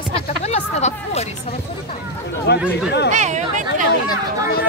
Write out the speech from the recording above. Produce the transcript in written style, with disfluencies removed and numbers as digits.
Aspetta, quella stava fuori campo. Mettila dentro.